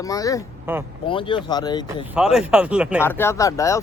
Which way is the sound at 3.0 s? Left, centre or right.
Centre.